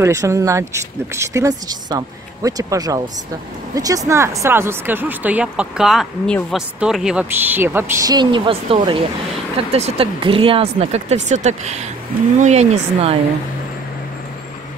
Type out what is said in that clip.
Что к 14 часам. Вот тебе, пожалуйста. Ну, честно, сразу скажу, что я пока не в восторге вообще. Вообще не в восторге. Как-то все так грязно, как-то все так, ну, я не знаю.